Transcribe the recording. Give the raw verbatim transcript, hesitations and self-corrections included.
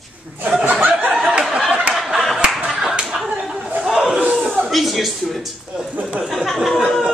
He's used to it.